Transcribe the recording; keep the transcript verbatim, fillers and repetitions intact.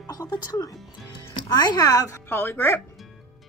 All the time. I have Poligrip.